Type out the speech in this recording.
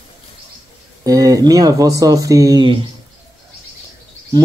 Minha avó sofre.